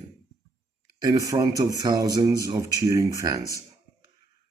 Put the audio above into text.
In front of thousands of cheering fans.